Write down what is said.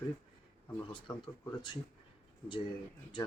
শরীফ আমরা হস্তান্তর করেছি যে যেন।